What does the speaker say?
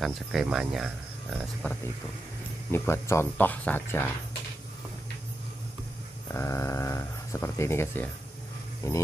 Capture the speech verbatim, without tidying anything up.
Skemanya. Nah, seperti itu. Ini buat contoh saja. Nah, seperti ini guys ya. Ini.